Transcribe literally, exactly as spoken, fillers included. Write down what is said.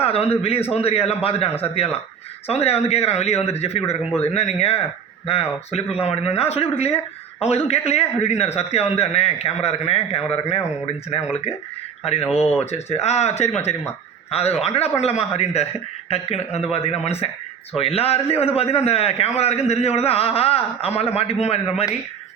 அதை வந்து வெளியே சௌந்தர்யா எல்லாம் பார்த்துட்டாங்க. சத்யாலாம் சௌந்தர்யா வந்து கேட்குறாங்க வெளியே வந்துட்டு ஜெஃப்ரி கூட இருக்கும்போது, என்ன நீங்கள் நான் சொல்லிக் கொடுக்கலாம் அப்படின்னா, நான் சொல்லிக் கொடுக்கலையே, அவங்க எதுவும் கேட்கலையே அப்படின்னாரு. சத்யா வந்து அண்ணே கேமரா இருக்குண்ணே, கேமரா இருக்குண்ணே, அவங்க முடிஞ்சுனே உங்களுக்கு அப்படின்னு. ஓ சரி சரி, ஆ சரிம்மா சரிம்மா, அது வாண்டடாக பண்ணலாமா அப்படின்ட்டு டக்குன்னு வந்து பார்த்தீங்கன்னா மனுஷன். ஸோ எல்லாருலேயும் வந்து பார்த்தீங்கன்னா அந்த கேமரா இருக்குன்னு தெரிஞ்சவங்க தான் ஆஹா ஆமாம்ல மாட்டிப்போமா அப்படின்ற மாதிரி.